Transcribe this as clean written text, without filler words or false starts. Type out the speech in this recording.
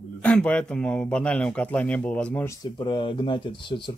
Поэтому банально у котла не было возможности прогнать эту всю.